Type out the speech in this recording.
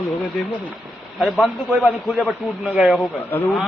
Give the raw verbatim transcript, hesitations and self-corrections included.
हो गए, देख लो तुम। अरे बंद तो कोई बात नहीं, खुल जाए पर टूट न गया हो। अरे।